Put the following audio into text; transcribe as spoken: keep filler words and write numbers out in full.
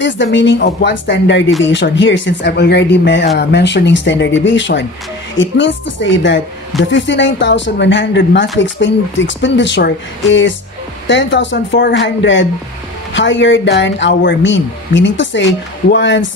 Is the meaning of one standard deviation here, since I've already me- uh, mentioning standard deviation? It means to say that the fifty-nine thousand one hundred monthly expend- expenditure is ten thousand four hundred higher than our mean. Meaning to say, once